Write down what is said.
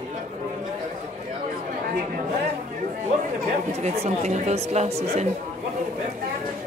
To get something of those glasses in.